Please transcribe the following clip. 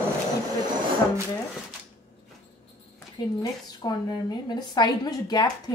Keep it somewhere. फिर next corner में मैंने साइड में जो गैप थे।